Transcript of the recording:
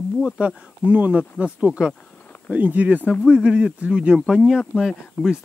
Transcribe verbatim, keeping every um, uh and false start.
Работа, но настолько интересно выглядит, людям понятно, быстро.